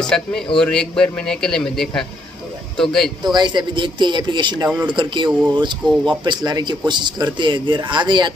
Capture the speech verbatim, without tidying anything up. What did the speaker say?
साथ में, और एक बार मैंने अकेले में देखा। तो गाइस तो गाइस अभी देखते हैं एप्लीकेशन डाउनलोड करके वो उसको वापस लाने की कोशिश करते हैं। अगर आ गया।